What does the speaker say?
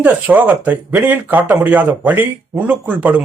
இந்த சோகத்தை வெளியில் காட்ட முடியாத வழி, உள்ளுக்குள் படும்.